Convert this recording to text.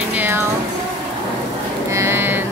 Now. And